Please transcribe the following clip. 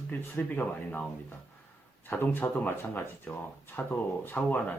수리비가 많이 나옵니다. 자동차도 마찬가지죠. 차도 사고가